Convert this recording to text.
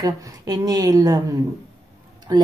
e nel